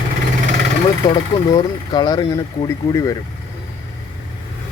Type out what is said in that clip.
നമ്മൾ തുടക്കും തോറും കളർ ഇങ്ങനെ കൂടിക്കൂടി വരും.